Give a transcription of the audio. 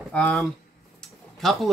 Couple